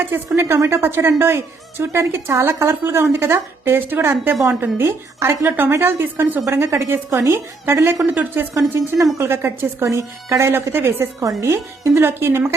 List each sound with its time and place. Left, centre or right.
0.3 s a woman's voice: right
8.1 s a woman's voice: right
10.5 s a woman's voice: right
11.2 s a woman's voice: right